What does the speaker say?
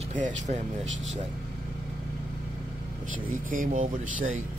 Pash family, I should say. So he came over to say